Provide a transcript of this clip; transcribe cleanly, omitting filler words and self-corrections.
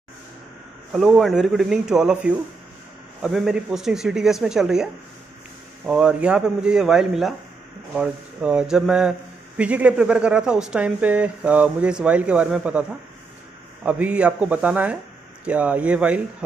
Hello and very good evening to all of you. अभी मेरी posting CTVS में चल रही है और यहाँ पे मुझे ये वाइल मिला और जब मैं PG के लिए प्रिपेयर कर रहा था उस टाइम पे मुझे इस वाइल के बारे में पता था। अभी आपको बताना है क्या ये वाइल।